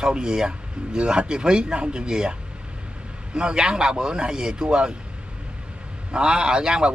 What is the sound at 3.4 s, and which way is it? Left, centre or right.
A man's voice, right.